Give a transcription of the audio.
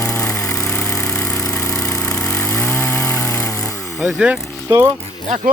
হয়েছে। তো এখন।